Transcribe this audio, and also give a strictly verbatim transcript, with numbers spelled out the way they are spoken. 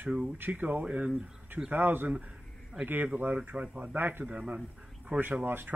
To Chico in two thousand, I gave the ladder tripod back to them, and of course I lost track.